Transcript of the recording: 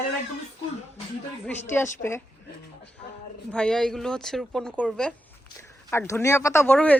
বৃষ্টি আসবে। ভাইয়া এগুলো হচ্ছে রোপণ করবে। আর ধনিয়া পাতা বড় হয়ে।